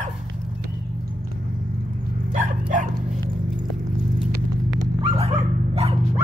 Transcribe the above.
(no speech)